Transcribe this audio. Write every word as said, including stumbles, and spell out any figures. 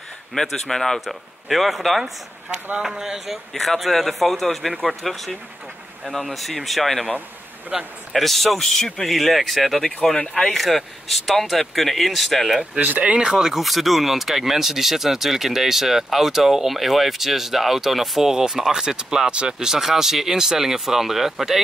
Met dus mijn auto. Heel erg bedankt. Graag gedaan, Enzo. Je gaat uh, de foto's binnenkort terugzien. Top. En dan uh, zie je hem shinen, man. Bedankt. Het is zo super relaxed, hè, dat ik gewoon een eigen stand heb kunnen instellen. Dus het enige wat ik hoef te doen, want kijk, mensen die zitten natuurlijk in deze auto om heel eventjes de auto naar voren of naar achter te plaatsen. Dus dan gaan ze je instellingen veranderen. Maar het